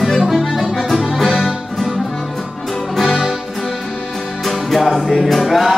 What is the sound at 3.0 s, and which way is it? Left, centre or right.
Music, centre.